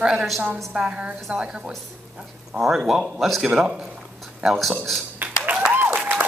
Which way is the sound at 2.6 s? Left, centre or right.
Centre.